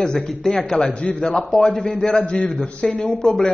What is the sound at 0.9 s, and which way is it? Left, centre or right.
Speech, left.